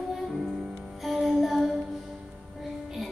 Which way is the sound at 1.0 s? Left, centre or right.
Centre.